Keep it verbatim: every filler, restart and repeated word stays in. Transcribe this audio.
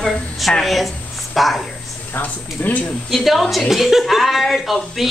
Transpires. Council people too. You don't you get tired of being